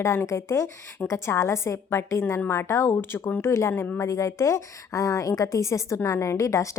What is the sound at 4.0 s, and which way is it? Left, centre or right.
Speech, left.